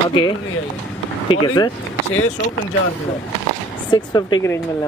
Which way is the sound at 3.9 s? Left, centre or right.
Centre.